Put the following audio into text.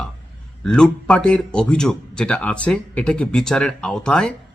লুটপাটের অভিযোগ যেটা আছে এটাকে বিচারের আওতায়।